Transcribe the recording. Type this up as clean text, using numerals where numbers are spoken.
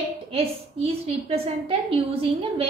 S is represented using a